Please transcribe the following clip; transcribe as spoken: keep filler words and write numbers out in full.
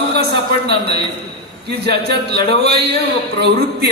तालुका सापडणार नाही की ज्याच्यात लढवय्ये प्रवृत्ती.